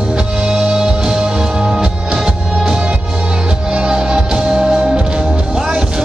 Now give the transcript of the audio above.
Mais